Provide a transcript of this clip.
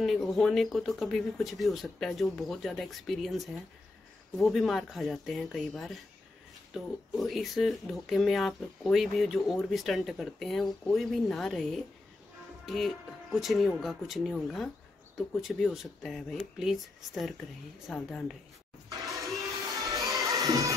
होने को तो कभी भी कुछ भी हो सकता है। जो बहुत ज़्यादा एक्सपीरियंस है वो भी मार खा जाते हैं कई बार। तो इस धोखे में आप कोई भी जो और भी स्टंट करते हैं वो कोई भी ना रहे कि कुछ नहीं होगा कुछ नहीं होगा, तो कुछ भी हो सकता है भाई। प्लीज़ सतर्क रहें, सावधान रहें।